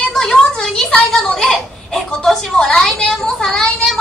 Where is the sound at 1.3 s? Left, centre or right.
Centre.